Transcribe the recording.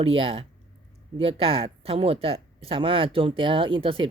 Rear guard ทั้งหมดจะสามารถโจมตีและ intercept.